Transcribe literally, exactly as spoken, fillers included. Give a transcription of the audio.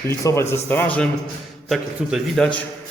Licować ze stelażem, tak jak tutaj widać.